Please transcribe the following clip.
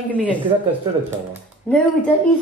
इसके साथ कस्टर्ड अच्छा होगा। No, we don't use.